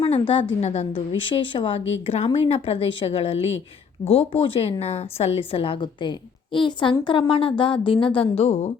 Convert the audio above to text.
ಸಂಕ್ರಮಣದ ದಿನದಂದು ವಿಶೇಷವಾಗಿ ಗ್ರಾಮೀಣ ಪ್ರದೇಶಗಳಲ್ಲಿ ಗೋಪೂಜೆಯನ್ನು ಸಲ್ಲಿಸಲಾಗುತ್ತೆ. ಈ ಸಂಕ್ರಮಣದ ದಿನದಂದು.